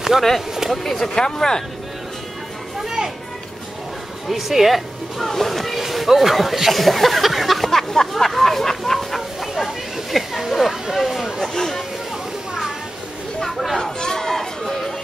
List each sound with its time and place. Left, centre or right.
0.1 s speech: centre
0.7 s speech: centre
1.1 s speech: left
2.8 s children playing: centre
4.3 s speech: centre
5.3 s speech: centre
7.7 s a sound: centre
11.4 s a sound: centre
13.9 s chatter: left